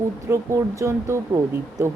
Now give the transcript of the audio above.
পর্যন্ত প্রদীপ্ত।